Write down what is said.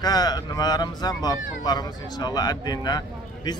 Nimalarimiz ham bor, pullarimiz inshaalloh отдельно.